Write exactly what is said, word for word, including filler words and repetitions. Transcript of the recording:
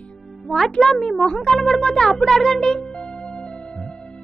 వాటిలో మీ మొహం కనబడిపోతే అప్పుడు అడగండి.